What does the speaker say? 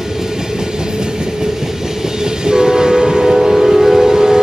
(no speech)